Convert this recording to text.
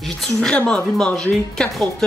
J'ai-tu vraiment envie de manger 4 autres